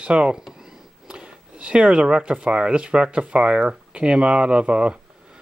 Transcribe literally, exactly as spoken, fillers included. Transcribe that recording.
So this here is a rectifier. This rectifier came out of a